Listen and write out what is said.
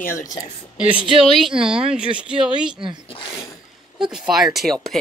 Other time. You're still eating, Orange. You're still eating. Look at Firetail Pig.